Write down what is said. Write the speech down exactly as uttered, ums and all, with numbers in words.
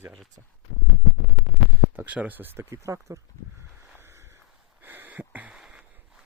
Зв'яжеться. Так, ще раз ось такий трактор.